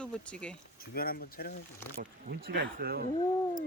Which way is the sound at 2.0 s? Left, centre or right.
Right.